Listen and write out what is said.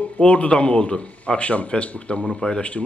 Ordu'da mı oldu? Akşam Facebook'tan bunu paylaştığım.